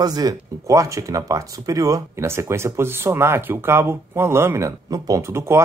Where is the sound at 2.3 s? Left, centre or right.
Right.